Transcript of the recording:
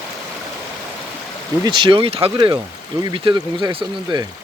여기 지형이 다 그래요. 여기 밑에도 공사했었는데.